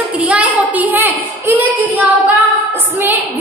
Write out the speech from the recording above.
क्रियाएं होती हैं, इन्हीं क्रियाओं का इसमें।